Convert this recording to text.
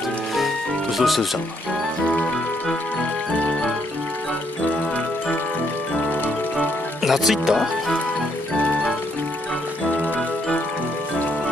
どうしたどうしたどうした。懐いた？